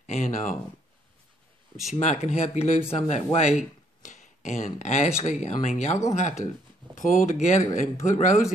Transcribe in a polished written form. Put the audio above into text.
And she might can help you lose some of that weight. And Ashley, I mean, y'all gonna have to pull together and put Rosie.